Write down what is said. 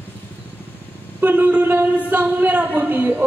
Penurunan Sang Merah Putih.